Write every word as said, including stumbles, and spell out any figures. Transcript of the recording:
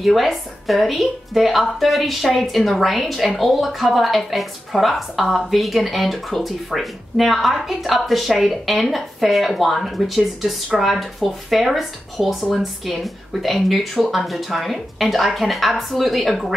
U S thirty. There are thirty shades in the range and all Cover F X products are vegan and cruelty free. Now I picked up the shade N Fair one, which is described for fairest porcelain skin with a neutral undertone, and I can absolutely agree.